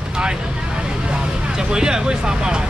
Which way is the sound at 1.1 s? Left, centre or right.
Centre.